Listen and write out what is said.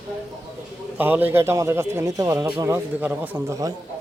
তাহলে এই গাড়িটা আমাদের কাছ থেকে নিতে পারেন আপনারা, যদি কারো পছন্দ হয়।